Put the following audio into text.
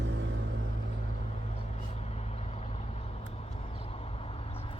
(no speech)